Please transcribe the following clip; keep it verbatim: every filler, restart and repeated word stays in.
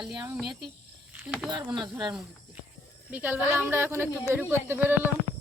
আমি মেথি তুলতে পারবো না ঝোড়ার মধ্যে। বিকালবেলা আমরা এখন একটু বেরু করতে বেরোলাম।